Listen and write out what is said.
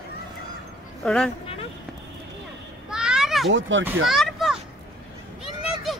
बहुत बार किया।